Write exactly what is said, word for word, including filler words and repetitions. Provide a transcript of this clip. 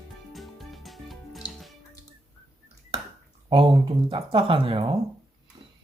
어우, 좀 딱딱하네요.